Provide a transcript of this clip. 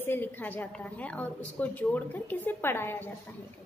लिखा जाता है और उसको जोड़कर कैसे पढ़ाया जाता है।